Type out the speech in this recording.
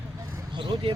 રોજ.